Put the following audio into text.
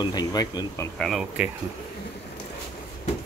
Thành vách vẫn còn khá là ok.